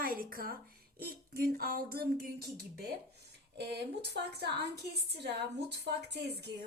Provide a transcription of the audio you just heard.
Harika. İlk gün aldığım günkü gibi. Mutfakta ankestra, mutfak tezgahı.